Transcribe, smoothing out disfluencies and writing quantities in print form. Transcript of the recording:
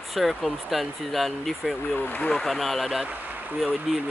Circumstances and different way we grow up and all of that, way we deal with.